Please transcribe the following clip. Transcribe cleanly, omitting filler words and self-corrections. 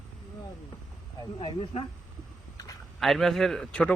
আইড় মাছের ছোট।